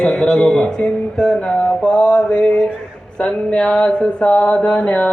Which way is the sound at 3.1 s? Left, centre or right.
Centre.